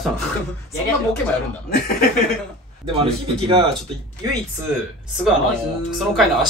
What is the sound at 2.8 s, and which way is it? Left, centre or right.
Speech, centre.